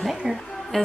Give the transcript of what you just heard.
Lekker.